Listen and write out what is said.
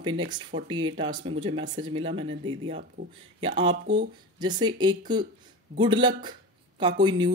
पे next 48 hours में मुझे मैसेज मिला, मैंने दे दिया आपको। या आपको जैसे एक गुड लक का कोई न्यूज़।